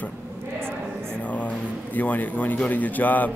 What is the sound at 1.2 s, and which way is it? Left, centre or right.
A man's voice, left.